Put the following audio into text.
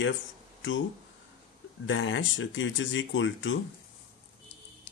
F2 dash, okay, which is equal to